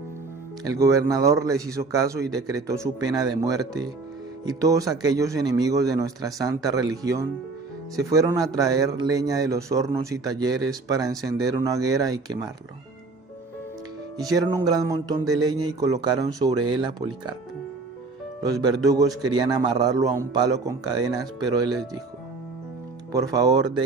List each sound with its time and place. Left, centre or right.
0.7 s a man's voice: centre
14.2 s a man's voice: centre
18.4 s a man's voice: centre
23.1 s a man's voice: centre